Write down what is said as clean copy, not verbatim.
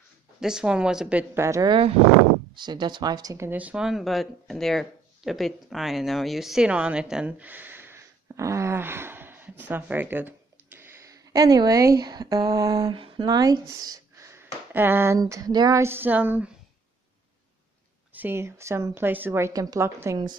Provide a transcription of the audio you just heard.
This one was a bit better, so that's why I've taken this one, but they're a bit, I don't know, you sit on it and it's not very good. Anyway, lights, and there are some, see, some places where you can plug things.